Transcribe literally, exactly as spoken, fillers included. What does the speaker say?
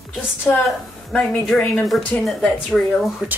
Just to make me dream and pretend that that's real.